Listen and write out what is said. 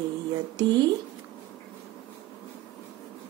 Yati.